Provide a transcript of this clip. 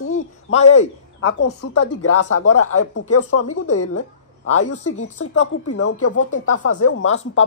Sim, mas ei, a consulta é de graça. Agora, é porque eu sou amigo dele, né? Aí o seguinte, sem preocupe não, que eu vou tentar fazer o máximo pra